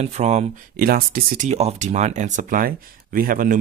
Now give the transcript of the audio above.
From elasticity of demand and supply, we have a